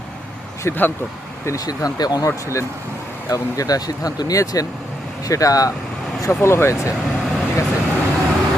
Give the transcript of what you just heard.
সিদ্ধান্ত, তিনি সিদ্ধান্তে অনড় ছিলেন এবং যেটা সিদ্ধান্ত নিয়েছেন সেটা সফলও হয়েছে, ঠিক আছে।